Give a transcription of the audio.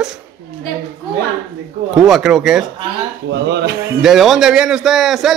De Cuba. Cuba creo que es. Cubadora. ¿De dónde viene usted, Celia?